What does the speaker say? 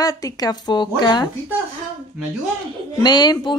Simpática foca. Hola, foquitas. ¿Me ayudan? Me empujó.